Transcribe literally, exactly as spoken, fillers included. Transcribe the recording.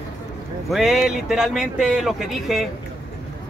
Fue literalmente lo que dije.